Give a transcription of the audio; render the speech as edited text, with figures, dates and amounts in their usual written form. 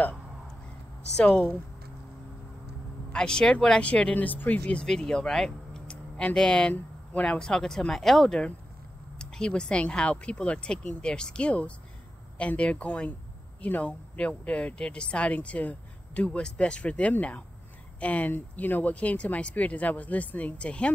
So I shared what I shared in this previous video, right? And then when I was talking to my elder, he was saying how people are taking their skills and they're going, you know, they're deciding to do what's best for them now. And you know what came to my spirit as I was listening to him.